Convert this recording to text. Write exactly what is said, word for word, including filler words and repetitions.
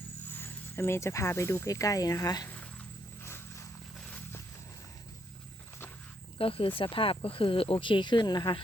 เมย์จะพาไปดูใกล้ๆนะคะ ก็คือสภาพก็คือโอเคขึ้นนะคะ